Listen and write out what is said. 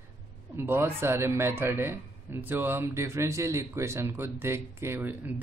बहुत सारे मेथड हैं जो हम डिफरेंशियल इक्वेशन को देख के।